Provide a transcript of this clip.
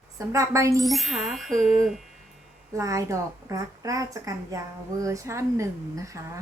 สำหรับใบนี้นะคะคือ ลายดอกรักราชกัญญาเวอร์ชั่น1นะคะ